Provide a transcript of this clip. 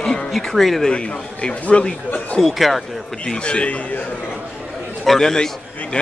You created a really cool character for DC. And then they.